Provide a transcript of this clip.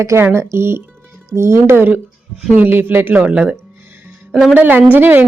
ഒക്കെയാണ് ഈ നീണ്ട ഒരു ലീഫ്ലെറ്റിലുള്ളത്. നമ്മുടെ ലഞ്ചിന് വേണ്ടി.